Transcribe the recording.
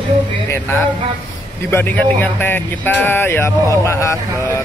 Enak. Dibandingkan dengan teh kita ya, mohon maaf.